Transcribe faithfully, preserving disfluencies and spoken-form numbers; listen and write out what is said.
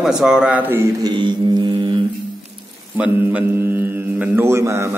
Mà so ra thì thì mình mình mình nuôi mà.